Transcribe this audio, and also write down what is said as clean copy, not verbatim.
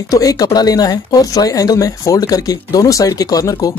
तो एक कपड़ा लेना है और ट्रायंगल में फोल्ड करके दोनों साइड के कॉर्नर को